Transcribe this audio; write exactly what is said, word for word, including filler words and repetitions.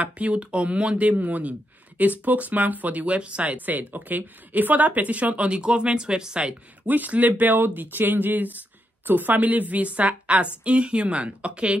Appealed on Monday morning, a spokesman for the website said, okay. A further petition on the government's website, which labeled the changes to family visa as inhuman, okay.